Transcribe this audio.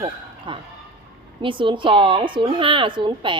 6 ค่ะ มี 02 05 08